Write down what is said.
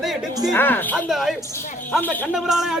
எடுத்து அந்த கண்ணபிரானை.